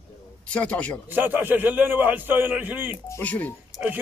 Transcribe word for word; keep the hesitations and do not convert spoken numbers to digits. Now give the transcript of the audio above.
تسعة عشر. تسعة عشر شلينا واحد ستة عشرين. عشرين.